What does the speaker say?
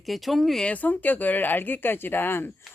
이렇게 종류의 성격을 알기까지란.